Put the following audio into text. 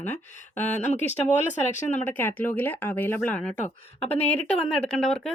നമുക്ക് ഇഷ്ടംപോലെ സെലക്ഷൻ നമ്മുടെ കാറ്റലോഗിൽ അവൈലബിൾ ആണ് കേട്ടോ. അപ്പോൾ നേരിട്ട് വന്ന് എടുക്കേണ്ടവർക്ക്.